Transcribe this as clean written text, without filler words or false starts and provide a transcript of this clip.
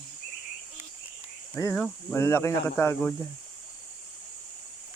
Ayun oh, malalaki nakatago dyan.